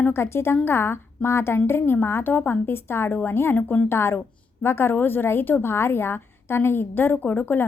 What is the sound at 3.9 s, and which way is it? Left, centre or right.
A woman's voice, left.